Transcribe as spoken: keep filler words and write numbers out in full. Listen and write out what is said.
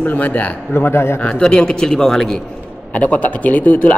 Belum ada. Belum ada ya. Nah, itu ada yang kecil di bawah lagi. Ada kotak kecil itu, itulah.